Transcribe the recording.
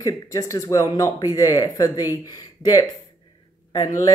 Could just as well not be there for the depth and